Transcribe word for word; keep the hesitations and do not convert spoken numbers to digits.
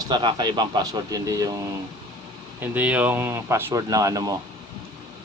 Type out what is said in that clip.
Basta kakaibang password, hindi yung hindi yung password ng ano mo.